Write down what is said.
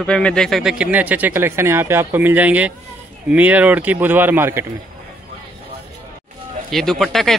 रुपये में देख सकते हैं कितने अच्छे अच्छे कलेक्शन यहाँ पे आपको मिल जाएंगे मीरा रोड की बुधवार मार्केट में। ये दुपट्टा का।